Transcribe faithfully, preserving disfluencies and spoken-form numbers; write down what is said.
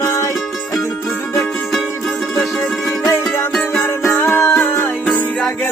নাই। একদিন খুঁজবে ঠিকই, বুঝবে সেদিন এই আমি আর নাই। উইরা।